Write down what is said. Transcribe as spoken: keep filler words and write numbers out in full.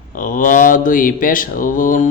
র দুই পেশ রুন।